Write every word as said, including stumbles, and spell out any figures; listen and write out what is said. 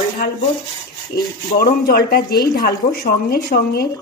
ঢালবো। এই গরম জলটা যেই ঢালবো সঙ্গে সঙ্গে।